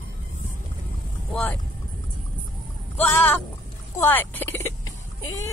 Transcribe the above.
怖い。わあ、怖い。